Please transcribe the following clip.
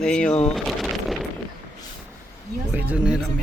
네요. 우회전해랍니다.